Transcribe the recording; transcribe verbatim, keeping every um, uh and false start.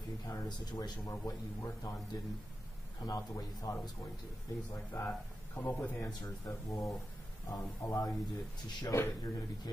You encountered a situation where what you worked on didn't come out the way you thought it was going to? Things like that. Come up with answers that will um, allow you to, to show that you're gonna be capable.